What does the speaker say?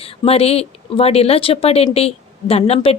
మరి వాడు ఇలా చెప్పాడేంటి? దండం.